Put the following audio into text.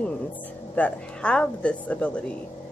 That have this ability.